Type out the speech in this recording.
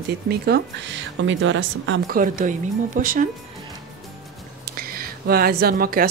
می‌گم. امیدوار هستم همکار دائمی ما باشن. و عزیزان ما که.